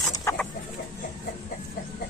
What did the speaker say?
(no speech)